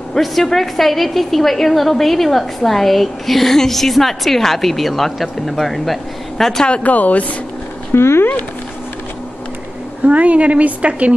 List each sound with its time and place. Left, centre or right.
0.1 s a woman's voice: centre
6.7 s speech: left
7.9 s speech: left
10.0 s a woman's voice: right